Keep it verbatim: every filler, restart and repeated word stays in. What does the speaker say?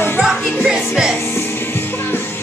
Rocky Christmas!